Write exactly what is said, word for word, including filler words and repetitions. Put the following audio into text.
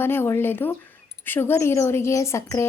ಒಳ್ಳೆಯದು. ಶುಗರ್ ಇರೋರಿಗೆ ಸಕ್ಕರೆ.